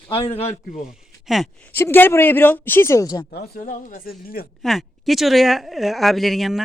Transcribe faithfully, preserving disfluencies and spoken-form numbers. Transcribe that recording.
Aynı kalp gibi o. He. Şimdi gel buraya bir ol. Bir şey söyleyeceğim. Tamam söyle abi, ben seni dinliyorum. Ha. Geç oraya e, abilerin yanına.